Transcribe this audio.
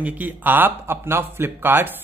कि आप अपना फ्लिपकार्ट।